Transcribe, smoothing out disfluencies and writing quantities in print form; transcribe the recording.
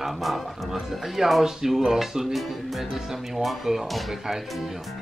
阿嬷吧，阿嬷是哎夭寿哦，孙你买这啥物碗糕哦，袂开钱哦。